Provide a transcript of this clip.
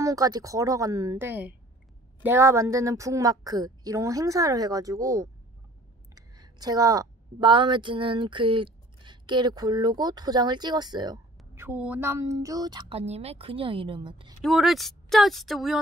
문까지 걸어갔는데 내가 만드는 북마크 이런 행사를 해가지고 제가 마음에 드는 글귀를 고르고 도장을 찍었어요. 조남주 작가님의 그녀 이름은 이거를 진짜 진짜.